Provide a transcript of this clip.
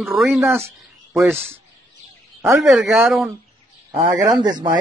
Ruinas, pues albergaron a grandes maestros.